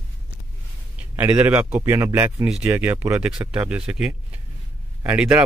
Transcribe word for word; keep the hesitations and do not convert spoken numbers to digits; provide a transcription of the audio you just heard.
And इधर भी आपको piano black finish दिया गया पूरा, देख सकते हैं आप जैसे कि। एंड इधर।